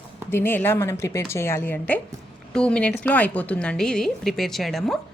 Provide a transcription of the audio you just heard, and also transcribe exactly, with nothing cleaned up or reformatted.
దీన్ని ఎలా మనం ప్రిపేర్ చేయాలి అంటే టూ మినిట్స్లో అయిపోతుందండి ఇది ప్రిపేర్ చేయడము.